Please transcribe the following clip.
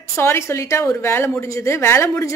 Sorry சொல்லிட்டா ஒரு வேலை முடிஞ்சது. வேலை முடிஞ்சது.